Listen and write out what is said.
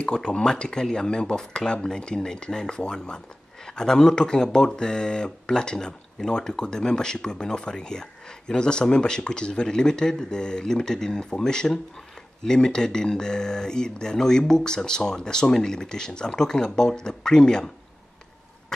Automatically a member of Club 1999 for 1 month. And I'm not talking about the platinum, you know what we call the membership we've been offering here. You know, that's a membership which is very limited, limited in information, limited in there are no ebooks and so on. There's so many limitations. I'm talking about the premium.